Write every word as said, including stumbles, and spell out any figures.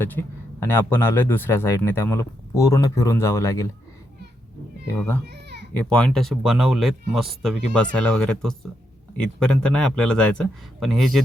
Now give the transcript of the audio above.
आणि आपण आलो आहे दुसऱ्या साईडने, त्यामुळे पूर्ण फिरून जावं लागेल. हे बघा, हे पॉईंट असे बनवलेत मस्तपैकी बसायला वगैरे. तोच इथपर्यंत नाही आपल्याला जायचं, पण हे जे.